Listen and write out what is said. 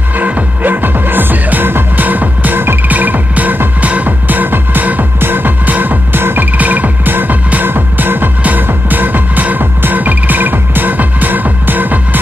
(no speech)